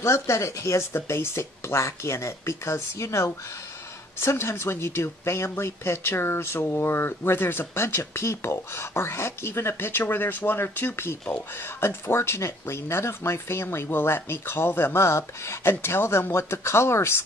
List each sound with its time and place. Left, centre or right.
0.0 s speech: left